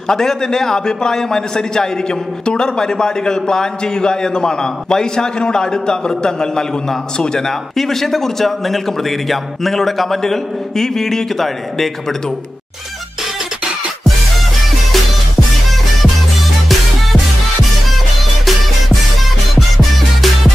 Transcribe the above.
അദ്ദേഹത്തിന്റെ അഭിപ്രായം അനുസരിച്ചായിരിക്കും തുടർ പരിപാടികൾ പ്ലാൻ ചെയ്യുക എന്നുമാണ് വൈശാഖിനോട് അടുത്ത വൃത്തങ്ങൾ നൽകുന്ന സൂചന. ഈ വിഷയത്തെക്കുറിച്ച് നിങ്ങൾക്കും പ്രതികരിക്കാം. നിങ്ങളുടെ കമന്റുകൾ ഈ വീഡിയോയ്ക്ക് താഴെ രേഖപ്പെടുത്തൂ.